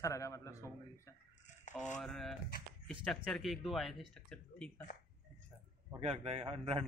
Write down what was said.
अच्छा लगा मतलब सॉन्ग और स्ट्रक्चर के एक दो आए थे, स्ट्रक्चर ठीक था। अच्छा, और क्या लगता है अंडर?